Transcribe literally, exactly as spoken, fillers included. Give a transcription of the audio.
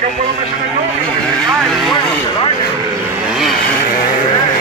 No puedo mencionar el nombre porque se cae el juego, se daña.